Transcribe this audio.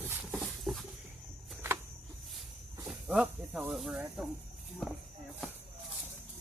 Oh, it fell over. I don't.